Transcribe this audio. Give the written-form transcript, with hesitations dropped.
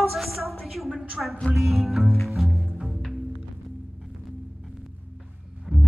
Calls herself the human trampoline.